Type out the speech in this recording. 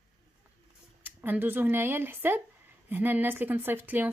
غندوزو هنايا للحساب. هنا الناس اللي كنت صيفط ليهم.